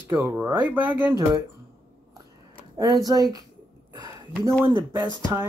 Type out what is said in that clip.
Go right back into it. And it's like, you know when the best time